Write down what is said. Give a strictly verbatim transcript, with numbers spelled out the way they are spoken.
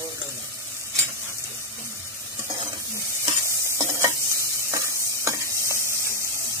(no speech)